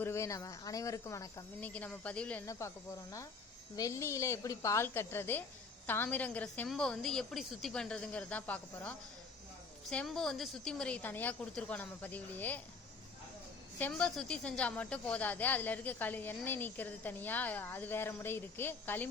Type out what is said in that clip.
குருவே நம. அனைவருக்கும் வணக்கம். இன்னைக்கு நம்ம பதிவில் என்ன பார்க்க போறோம்னா, வெள்ளியில எப்படி பால் கட்டுறது, தாமிரங்கிற செம்பை வந்து எப்படி சுத்தி பண்றதுங்கிறது தான் பார்க்க போறோம். செம்பு வந்து சுத்தி முறை தனியாக கொடுத்துருக்கோம் நம்ம பதிவுலயே. செம்பை சுத்தி செஞ்சால் மட்டும் போதாது, அதில் இருக்க எண்ணெய் நீக்கிறது தனியாக, அது வேற முறை இருக்குது. களிம்பு.